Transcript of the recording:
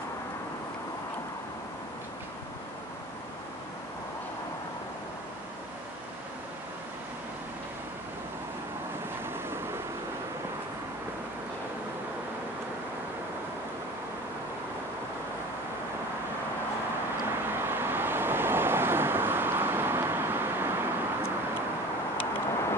(no speech)